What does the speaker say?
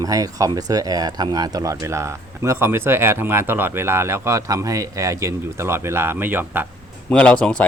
ให้คอมเพรสเซอร์แอร์ทำงานตลอดเวลา เมื่อคอมเพรสเซอร์แอร์ทำงานตลอดเวลาแล้วก็ทำให้แอร์เย็นอยู่ตลอดเวลาไม่ยอมตัด เมื่อเราสงสัย